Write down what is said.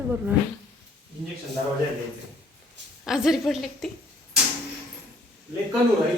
भरून आला. इंजेक्शन दरवाजा द्यायचं. आजारी पडले का ते? लय कणू राहील.